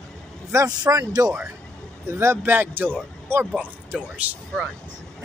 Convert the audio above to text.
The front door, the back door, or both doors? Front.